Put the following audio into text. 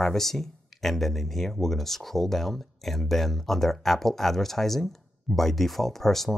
Privacy, and then in here, we're going to scroll down, and then under Apple Advertising, by default, personal